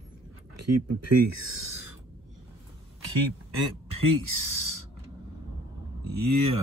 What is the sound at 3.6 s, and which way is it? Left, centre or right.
Speech, right.